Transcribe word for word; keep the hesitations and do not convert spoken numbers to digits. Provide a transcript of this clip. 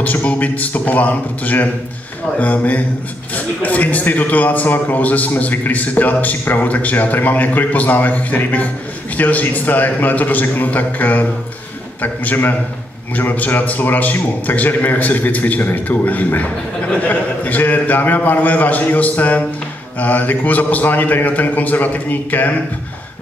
Potřebuji být stopován, protože my v institutu Václava Klause jsme zvyklí si dělat přípravu, takže já tady mám několik poznámek, který bych chtěl říct, a jakmile to dořeknu, tak, tak můžeme, můžeme předat slovo dalšímu. Takže jak jsi vycvičený, to uvidíme. Takže dámy a pánové, vážení hosté, děkuji za pozvání tady na ten konzervativní kemp.